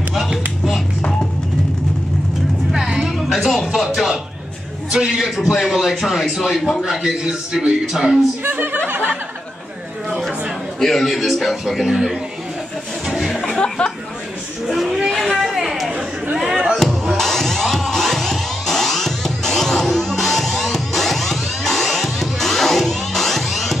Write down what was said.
Levels fucked. That's all fucked up. That's what you get for playing with electronics. So all you punk rock kids just stick with your guitars. You don't need this kind of fucking headache.